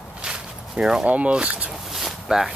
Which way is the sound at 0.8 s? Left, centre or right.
Centre.